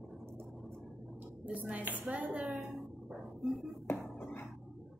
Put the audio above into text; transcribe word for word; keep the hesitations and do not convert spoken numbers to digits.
With nice weather. Mm-hmm.